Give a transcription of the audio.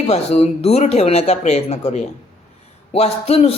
पासून दूर ठेवण्याचा प्रयत्न करूया. वास्तुनुसार.